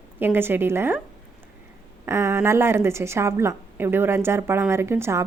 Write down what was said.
எங்கள் செடியில். நல்லா இருந்துச்சு, சாப்பிடலாம். எப்படி ஒரு 5-6 பழம் வரைக்கும்.